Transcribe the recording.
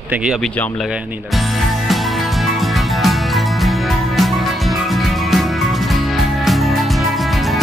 देखते हैं कि अभी जाम लगा या नहीं लगा।